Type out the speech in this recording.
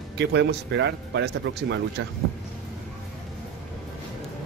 ¿Qué podemos esperar para esta próxima lucha?